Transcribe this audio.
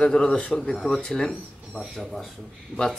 জোড়া দর্শক দেখতে পাচ্ছিলেন। বাচ্চা 500। বাচ্চা।